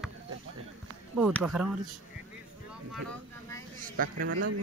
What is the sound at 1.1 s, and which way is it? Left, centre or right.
Speech, centre.